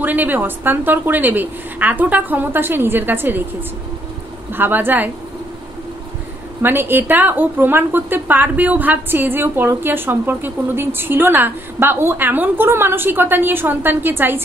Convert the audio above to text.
করে নেবে, হস্তান্তর করে নেবে, এতটা ক্ষমতা সে নিজের কাছে রেখেছে। ভাবা যায়? মানে এটা ও প্রমাণ করতে পারবে, ও ভাবছে যে ও পরকীয়ার সম্পর্কে কোনোদিন ছিল না, বা ও এমন কোনো মানসিকতা নিয়ে সন্তানকে চাইছে।